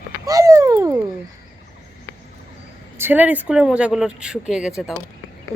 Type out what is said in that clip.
ছেলের স্কুলের মোজাগুলো শুকিয়ে গেছে তাও।